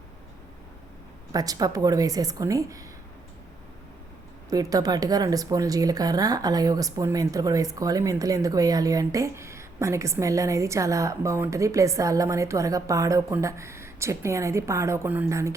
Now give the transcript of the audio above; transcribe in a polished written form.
పచ్చిపప్పు కూడా వేసేసుకుని వీటితో పాటుగా 2 స్పూన్లు జీలకర్ర, అలాగే 1 స్పూన్ మెంతులు కూడా వేసుకోవాలి. మెంతులు ఎందుకు వేయాలి అంటే మనకి స్మెల్ అనేది చాలా బాగుంటుంది. ప్లస్ అల్లం అనేది త్వరగా పాడవకుండా, చట్నీ అనేది పాడవకుండా ఉండడానికి.